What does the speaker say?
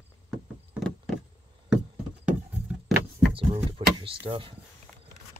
Lots of room to put your stuff.